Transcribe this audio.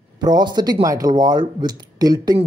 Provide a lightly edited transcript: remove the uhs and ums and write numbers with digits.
Prosthetic mitral valve with tilting